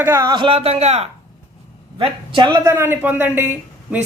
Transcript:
ఆహ్లాదంగా చల్లదనాన్ని పొందండి. మీ.